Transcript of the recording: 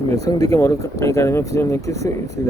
성대경 어렵게 가면 부정을 낄 수 있습니다.